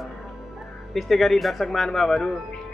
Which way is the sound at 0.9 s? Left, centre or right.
Centre.